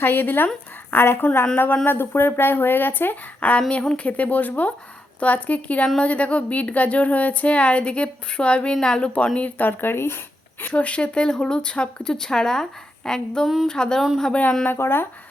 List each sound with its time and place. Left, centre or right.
0.0 s a woman's voice: left
1.0 s speech: left
3.7 s a woman's voice: left
9.0 s a woman's voice: left
9.6 s speech: left
10.6 s a woman's voice: left; by 12.6 s centre
13.1 s a sound: centre
14.7 s speech: left